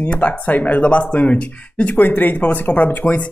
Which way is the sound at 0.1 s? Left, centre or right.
Left.